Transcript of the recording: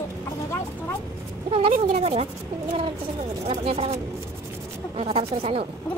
Di ba, ang dami kong ginagawa, di ba? Hindi ba naman nagsasabi? Wala pa, ganyan pala ako. Ano, patapos ko na sa ano.